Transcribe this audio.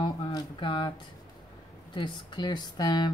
I've got this clear stamp.